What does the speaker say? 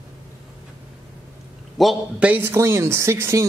Well, basically in 16